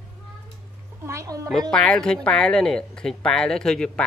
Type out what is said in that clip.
មើលប៉ែលឃើញប៉ែលទេនេះឃើញប៉ែលទេឃើញវាប៉។